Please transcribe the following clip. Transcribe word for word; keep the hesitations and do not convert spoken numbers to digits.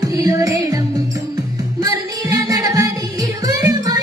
ഒരിടം മുത്തും മറുനീര നടപതി ഇരുവരുമായി.